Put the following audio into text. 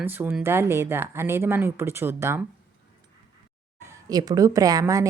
ఉందా లేదా అనేది మనం ఇప్పుడు చూద్దాం. ఎప్పుడు ప్రేమ.